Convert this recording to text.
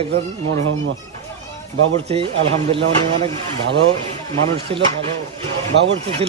একজন মরহুম বাবুর্চি, আলহামদুলিল্লাহ উনি অনেক ভালো মানুষ ছিল, ভালো বাবুর্চি ছিল।